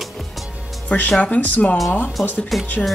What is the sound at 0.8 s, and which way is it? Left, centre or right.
Speech, left.